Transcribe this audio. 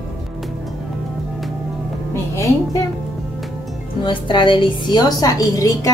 Mi gente, nuestra deliciosa y rica